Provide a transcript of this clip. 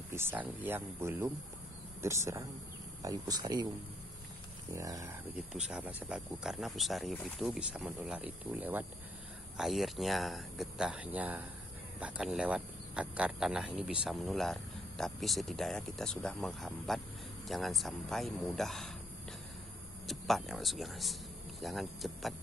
Pisang yang belum terserang layu fusarium. Ya, begitu sahabat-sahabatku, karena fusarium itu bisa menular itu lewat airnya, getahnya, bahkan lewat akar tanah ini bisa menular. Tapi setidaknya kita sudah menghambat jangan sampai mudah cepat ya maksudnya, jangan cepat.